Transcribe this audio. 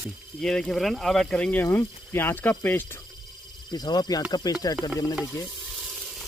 ये देखिए फ्रेंड, अब ऐड करेंगे हम प्याज का पेस्ट, पिसा हुआ प्याज का पेस्ट ऐड कर दिया हमने। देखिए।